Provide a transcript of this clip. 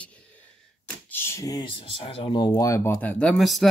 Jesus, I don't know why I bought that. That